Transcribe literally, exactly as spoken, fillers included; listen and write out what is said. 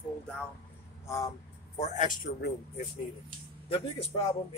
Fold down um, for extra room if needed. The biggest problem